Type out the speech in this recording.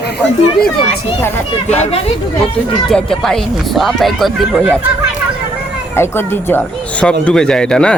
ডুবে যাচ্ছে। এখানে তো জল কতদিন যেতে পারিনি, সব এই কদ্দি বই আছে, এই কদ্দি জল। সব ডুবে যায় এটা না?